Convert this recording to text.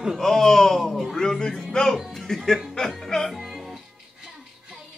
Oh, real niggas know.